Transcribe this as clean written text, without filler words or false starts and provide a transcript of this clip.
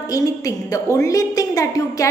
Anything. The only thing that you can